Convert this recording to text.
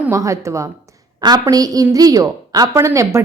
મહત્વ. આપણી ઇન્દ્રિયો આપણને.